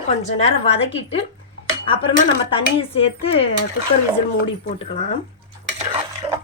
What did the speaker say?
கொஞ்ச நேரம் வதக்கிட்டு அப்புறமா நம்ம தண்ணியை சேர்த்து குக்கர் விசில் மூடி போட்டுக்கலாம்.